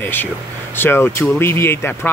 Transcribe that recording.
issue. So to alleviate that problem,